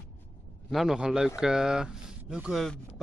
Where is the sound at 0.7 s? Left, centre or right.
Centre.